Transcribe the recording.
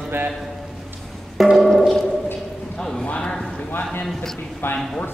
That. No, we want him to be buying horse.